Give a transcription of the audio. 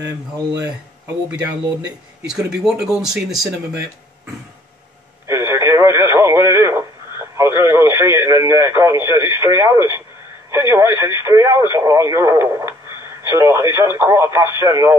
I will be downloading it. It's going to be one to go and see in the cinema, mate. It's okay, right, that's what I'm going to do. I was going to go and see it, and then Gordon says it's 3 hours. Did you what? He said it's 3 hours. I thought, no. So it's on 7:15.